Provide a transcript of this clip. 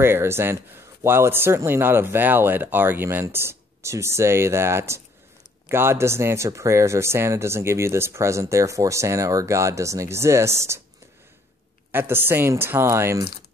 Prayers. And while it's certainly not a valid argument to say that God doesn't answer prayers or Santa doesn't give you this present, therefore Santa or God doesn't exist, at the same time,